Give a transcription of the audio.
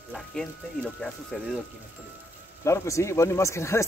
La gente y lo que ha sucedido aquí en este lugar. Claro que sí, bueno, y más que nada.